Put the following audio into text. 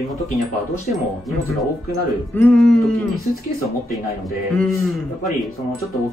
の時にやっぱどうしても荷物が多くなる時にスーツケースを持っていないので、やっぱりそのちょっと大